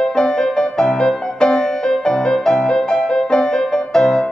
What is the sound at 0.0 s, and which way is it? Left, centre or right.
Music, centre.